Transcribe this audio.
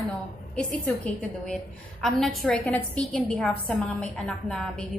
Is it's okay to do it. I'm not sure, I cannot speak in behalf sa mga may anak na baby.